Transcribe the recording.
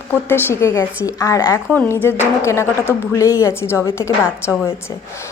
করতে শিখে গেছি। আর এখন নিজের জন্য কেনাকাটা তো ভুলেই গেছি যবে থেকে বাচ্চা হয়েছে।